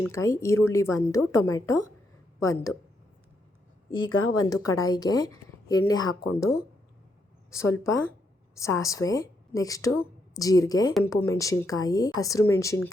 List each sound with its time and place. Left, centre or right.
0.0 s speech: centre
4.0 s speech: left
4.4 s speech: centre
7.5 s a woman's voice: centre